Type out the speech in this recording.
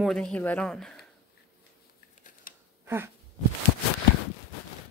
More than he let on. Huh.